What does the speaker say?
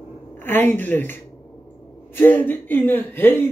Eindelijk. Verder in een hele.